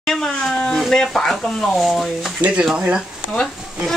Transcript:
啊嘛，你阿爸咁耐。你哋落去啦。好啊。